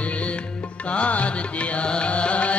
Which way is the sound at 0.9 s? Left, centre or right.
Left.